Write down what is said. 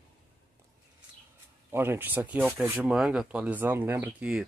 Ó, gente, isso aqui é o pé de manga, atualizando. Lembra que